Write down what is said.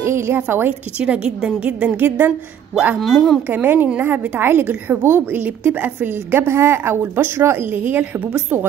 إيه ليها فوائد كتيرة جدا جدا جدا، واهمهم كمان انها بتعالج الحبوب اللي بتبقى في الجبهة أو البشرة اللي هي الحبوب الصغيرة.